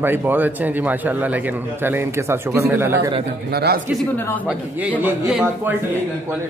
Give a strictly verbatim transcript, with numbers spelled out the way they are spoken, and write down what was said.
भाई बहुत अच्छे हैं जी माशाअल्लाह, लेकिन चले इनके साथ शुगर मेला लगे रहते हैं। नाराज किसी को नाराज नहीं, ये ये ये बात क्वालिटी है। क्वालिटी।